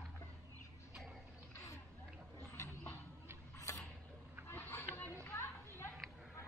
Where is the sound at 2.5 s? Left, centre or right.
Left.